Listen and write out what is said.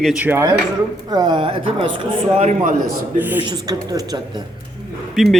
Geçiyor abi? Erzurum Etimesgut Suari Mahallesi 1544 cadde.